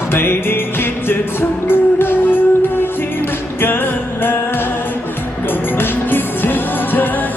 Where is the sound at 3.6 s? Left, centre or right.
Left.